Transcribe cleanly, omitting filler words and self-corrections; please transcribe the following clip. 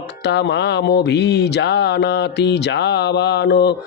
ভক্তা মামভিজানাতি যাবান।